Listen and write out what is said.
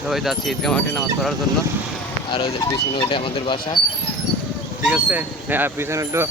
সবাই যাচ্ছি ঈদগাহ মাঠে নামাজ পড়ার জন্য। আর ওই যে পিছনে ওইটা আমাদের বাসা, ঠিক আছে। হ্যাঁ, পিছনে একটু।